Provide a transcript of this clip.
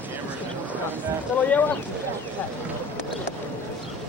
Se lo lleva.